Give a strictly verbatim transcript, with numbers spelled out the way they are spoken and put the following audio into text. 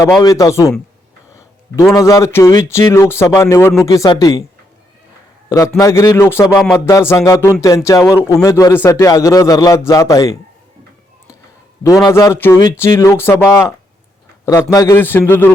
दबाव येत असून दोन हजार चोवीसची लोकसभा निवडणुकीसाठी रत्नागिरी लोकसभा मतदारसंघातून त्यांच्यावर उमेदवारीसाठी आग्रह धरला जात आहे. दोन हजार चोवीसची लोकसभा रत्नागिरी सिंधुदुर्ग.